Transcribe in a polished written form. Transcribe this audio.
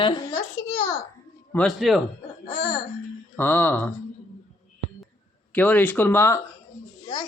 મસ્ત રહ્યો. હા, કેવો રહ્યો સ્કૂલમાં?